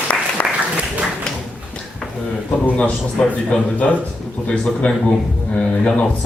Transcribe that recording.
To był nasz ostatni kandydat tutaj z okręgu Janowca.